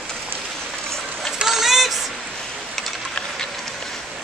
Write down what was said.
Let's go, Leafs!